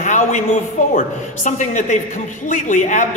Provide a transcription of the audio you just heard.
How we move forward, something that they've completely abdicated.